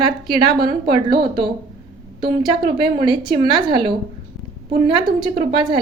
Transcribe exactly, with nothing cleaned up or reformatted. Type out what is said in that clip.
किडा बनून पडलो होतो. तुमच्या कृपेमुळे चिमणा झालो. पुन्हा तुमची कृपा झाली.